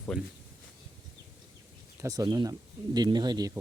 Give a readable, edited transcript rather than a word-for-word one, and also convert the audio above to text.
ฝน ถ้าสวนนู้นนะดินไม่ค่อยดีผม